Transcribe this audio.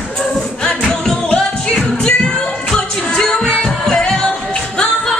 I don't know what you do, but you do it well. I'm